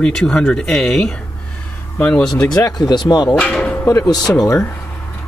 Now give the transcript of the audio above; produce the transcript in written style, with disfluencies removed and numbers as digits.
4200A. Mine wasn't exactly this model, but it was similar.